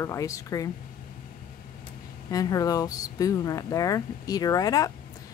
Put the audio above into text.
Ice cream. And her little spoon right there. Eat her right up.